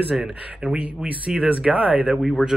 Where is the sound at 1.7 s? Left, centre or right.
Right.